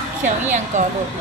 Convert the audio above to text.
เขียวอีหยังก่อลูก